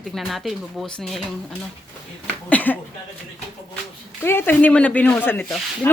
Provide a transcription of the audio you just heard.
Tignan natin, ibubuhos niya yung ano. Kuya, ito hindi mo na binuhusan ito.